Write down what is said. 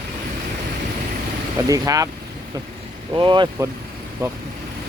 สวัสดีครับ โอ้ยฝนตก